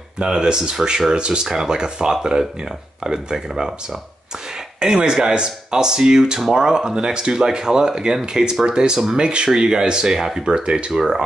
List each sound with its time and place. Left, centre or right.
0.2 s speech: centre
4.7 s speech: right